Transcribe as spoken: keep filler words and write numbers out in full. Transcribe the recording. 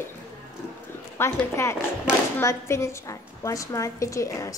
Watch the cats. Watch my finish. Watch my fidget.